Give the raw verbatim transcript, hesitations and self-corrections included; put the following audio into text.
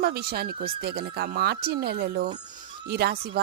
విషయానికి వస్తే గనక మార్చి నెలలో ఈ రాశి.